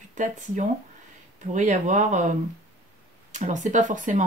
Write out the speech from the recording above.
Tatillon. Il pourrait y avoir, alors c'est pas forcément